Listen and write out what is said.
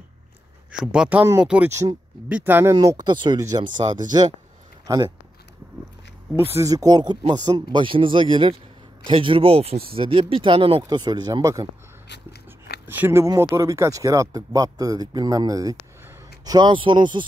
Şu batan motor için bir tane nokta söyleyeceğim sadece. Hani bu sizi korkutmasın, başınıza gelir, tecrübe olsun size diye bir tane nokta söyleyeceğim. Bakın. Şimdi bu motoru birkaç kere attık, battı dedik, bilmem ne dedik. Şu an sorunsuz.